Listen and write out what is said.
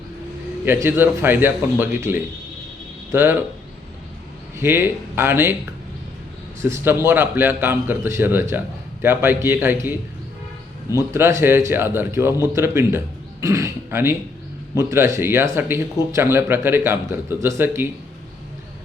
याचे जर फायदे आपण बघितले तर हे अनेक सिस्टमवर आपल्या काम करतं शरीराच्या. त्यापैकी एक आहे की मूत्राशयाचे आधार किंवा मूत्रपिंड आणि मूत्राशय यासाठी हे खूप चांगल्या प्रकारे काम करतं. जसं की.